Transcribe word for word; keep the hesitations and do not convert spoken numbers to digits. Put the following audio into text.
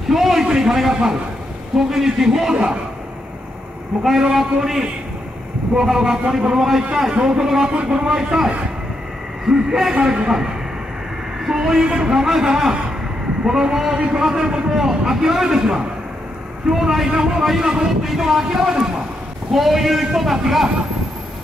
教育に金がかかる。特に地方では、都会の学校に、福岡の学校に子供が行きたい、東京の学校に子供が行きたい、すっげえ金かかる。そういうこと考えたら、子供を産み育てることを諦めてしまう。将来いた方がいいなと思っていても諦めてしまう。こういう人たちが。